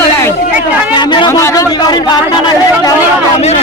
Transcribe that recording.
Camera.